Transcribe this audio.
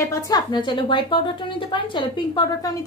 আছে, আপনারা চাইলে হোয়াইট পাউডারটা নিতে পারেন, চাইলে পিঙ্ক পাউডারটা নিতে।